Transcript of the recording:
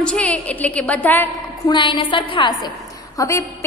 છે એટલે કે બધા ખૂણા એના સરખા હશે. હવે.